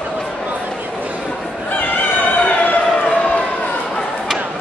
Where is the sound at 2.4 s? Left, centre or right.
Left.